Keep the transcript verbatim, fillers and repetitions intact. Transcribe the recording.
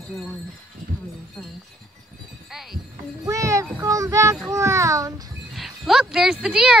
We've come back around. Look, there's the deer.